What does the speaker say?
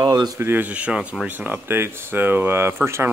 All this video is just showing some recent updates. So first time